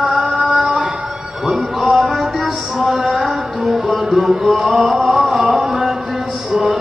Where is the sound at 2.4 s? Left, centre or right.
Centre.